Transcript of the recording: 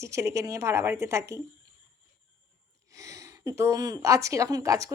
ছেলেকে নিয়ে ভাড়া বাড়িতে থাকি। তো আজকে যখন কাজ।